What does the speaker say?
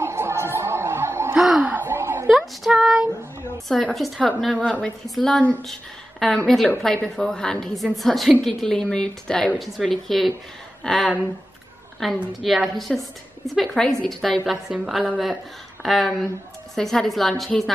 Lunchtime! So I've just helped Noah with his lunch. We had a little play beforehand. He's in such a giggly mood today, which is really cute. And yeah, he's a bit crazy today, bless him, but I love it. So he's had his lunch. He's now